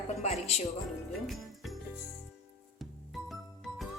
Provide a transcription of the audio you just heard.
आपण बारीक शेव घालून घेऊ.